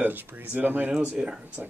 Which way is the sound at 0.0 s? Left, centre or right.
Right.